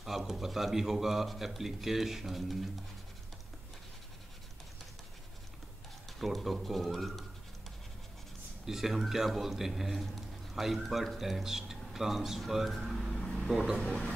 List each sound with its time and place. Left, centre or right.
0.0 s speech: centre
6.0 s speech: centre
8.6 s a man's voice: centre
13.7 s speech: centre